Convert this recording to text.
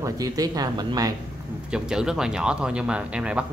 Là chi tiết ha, mịn màng, dòng chữ rất là nhỏ thôi nhưng mà em này bắt.